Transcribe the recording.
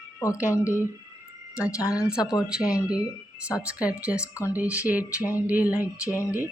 Okay అండి, నా channel support చేయండి, సబ్స్క్రైబ్ చేసుకోండి, షేర్ చేయండి, లైక్ చేయండి.